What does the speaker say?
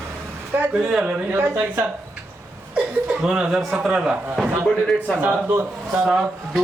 कधी झालं रे? 2017ला. Birthday date सांगा. 7/2. 7.